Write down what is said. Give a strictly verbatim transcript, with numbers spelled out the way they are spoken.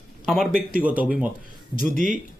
আমার ব্যক্তিগত অভিমত, যদি